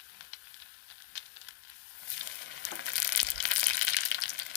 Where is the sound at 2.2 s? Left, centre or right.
Left.